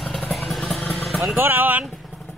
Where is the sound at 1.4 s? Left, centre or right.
Right.